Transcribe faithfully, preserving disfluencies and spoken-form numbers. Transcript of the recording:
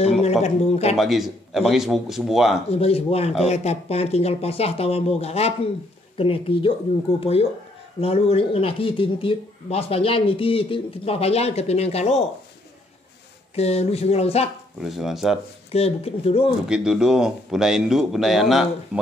Melaban bungkat. Pembagi eh, bagi sebuah. Bagi sebuah. Ke tapan tinggal pasah tawan bo garap kena kijok jungku poyok lalu naki tintit bas panjang niti timpang panjang ke Pinang Kalo ke Lu Sungai Langsat. Lu Sungai Langsat. Ke Bukit Tuduh. Bukit Tuduh, punai induk, punai anak.